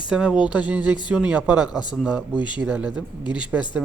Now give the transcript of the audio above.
Sisteme voltaj enjeksiyonu yaparak aslında bu işi ilerledim. Giriş besleme.